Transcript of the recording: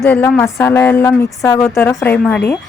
ಅದೆಲ್ಲ ಮಸಾಲೆ ಎಲ್ಲ ಮಿಕ್ಸ್ ಆಗೋ ಥರ ಫ್ರೈ ಮಾಡಿ.